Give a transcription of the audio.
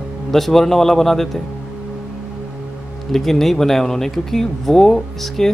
दशवर्ण वाला बना देते, लेकिन नहीं बनाया उन्होंने, क्योंकि वो इसके